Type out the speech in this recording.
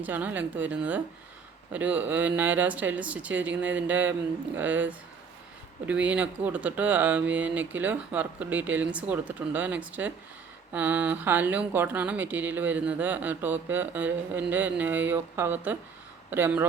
ഇഞ്ചാണ് ലെങ്ത് വരുന്നത്. ഒരു നൈര സ്റ്റൈലിൽ സ്റ്റിച്ച് ചെയ്തിരിക്കുന്ന ഇതിന്റെ ഒരു വി നെക്ക് കൊടുത്തിട്ട് നെക്കിൽ വർക്ക് ഡീറ്റെയിലിങ്സ് കൊടുത്തിട്ടുണ്ട്. നെക്സ്റ്റ് ഹാൻഡ്ലൂം കോട്ടണാണ് മെറ്റീരിയൽ വരുന്നത്. ടോപ്പ് എന്റെ യോക്ക് ഭാഗത്ത് ഒരു.